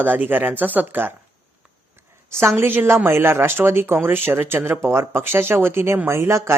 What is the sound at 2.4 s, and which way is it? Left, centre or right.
A woman's voice, right.